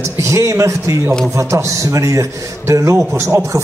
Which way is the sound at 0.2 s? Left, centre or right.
Right.